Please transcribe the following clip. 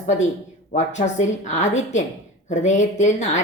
വക്ഷസിൽ ആദിത്യൻ, ഹൃദയത്തിൽ.